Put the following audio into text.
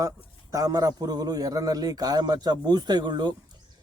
తామర పురుగులు, ఎర్రనల్లి, కాయమచ్చ, బూజు తెగుళ్ళు.